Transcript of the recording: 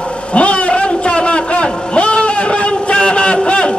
Merencanakan.